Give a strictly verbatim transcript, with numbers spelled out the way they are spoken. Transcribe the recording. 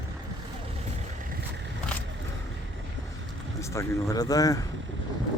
Ось так він виглядає.